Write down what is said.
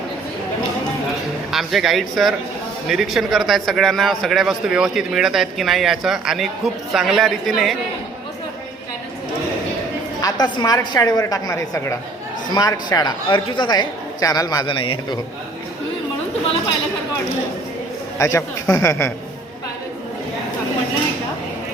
आमचे guide sir निरीक्षण करत आहेत सगळ्यांना, सगळ्या वस्तू व्यवस्थित मिळत आहेत की नाही याचं, आणि खूप चांगल्या रीतीने. आता स्मार्ट शाळेवर टाकणार हे सगळं. स्मार्ट शाळा अर्जूचाच आहे चॅनल, माझं नाही आहे तो. म्हणून तुम्हाला पाहिल्यासारखं वाटलं. अच्छा. म्हटलं नाही का?